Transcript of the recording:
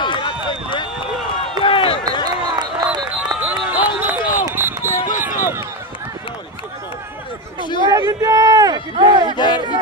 Second down. He got it.